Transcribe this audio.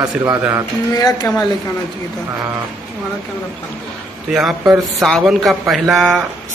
आशीर्वाद रहा था। मेरा कैमरा लेके आना चाहिए था। हाँ, तुम्हारा कैमरा फालतू। तो यहाँ पर सावन का पहला।